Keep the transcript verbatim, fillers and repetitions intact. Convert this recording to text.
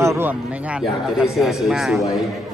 มาร่วมในงาน อยากจะได้เสื้อสวยๆ